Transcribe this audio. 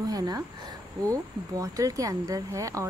है ना वो बॉटल के अंदर है और।